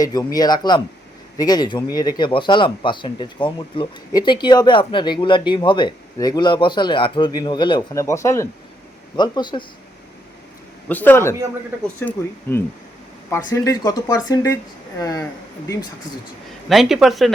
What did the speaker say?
জমিয়ে রাখলাম, ঠিক আছে, জমিয়ে রেখে বসালাম, পার্সেন্টেজ কম উঠলো। এতে কী হবে, আপনার রেগুলার ডিম হবে, রেগুলার বসালেন, 18 দিন হয়ে গেলে ওখানে বসালেন, গল্প শেষ। বুঝতে পারলেন? আমি আপনাকে একটা কোশ্চেন করি, পার্সেন্টেজ কত পার্সেন্টেজ ডিম সাকসেস হচ্ছে? 90%।